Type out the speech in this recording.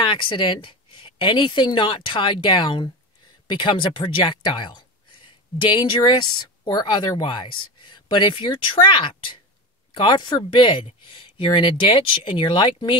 Accident, anything not tied down becomes a projectile, dangerous or otherwise. But if you're trapped, God forbid, you're in a ditch and you're like me.